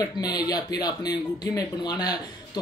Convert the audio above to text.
में या फिर आपने अंगूठी में बनवाना है तो।